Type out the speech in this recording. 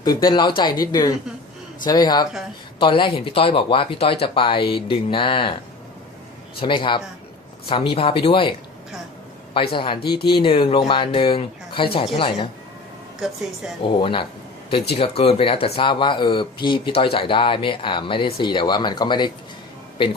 ตื่นเต้นเร้าใจนิดนึง ใช่ไหมครับ ค่ะ ตอนแรกเห็นพี่ต้อยบอกว่าพี่ต้อยจะไปดึงหน้า ใช่ไหมครับ ค่ะ สามีพาไปด้วย ค่ะ ไปสถานที่ที่หนึ่งโรงพยาบาลหนึ่ง ค่ะ ค่าใช้จ่ายเท่าไหร่นะ เกือบ400,000 โอ้โหหนักแต่จริงๆก็เกินไปนะ แต่ทราบว่าเออพี่ต้อยจ่ายได้ไม่ได้ซีแต่ว่ามันก็ไม่ได้เป็น